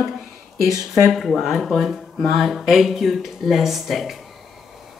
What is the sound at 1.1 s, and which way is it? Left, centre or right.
A woman's voice, centre.